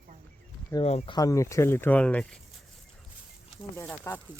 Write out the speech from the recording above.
એવા આમ ખાંડની ઠેલી ઢોળ નાખી. ઉંદેડા કાપી.